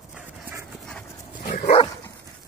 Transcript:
(no speech)